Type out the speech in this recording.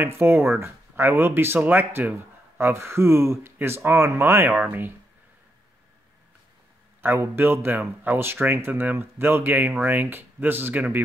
Forward, I will be selective of who is on my army. I will build them. I will strengthen them. They'll gain rank. This is going to be